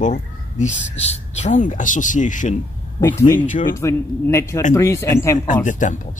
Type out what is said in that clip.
This strong association of nature, between nature, trees and temples. And the temples.